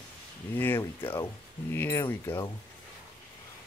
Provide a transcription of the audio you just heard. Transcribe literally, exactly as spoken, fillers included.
Here we go. Here we go.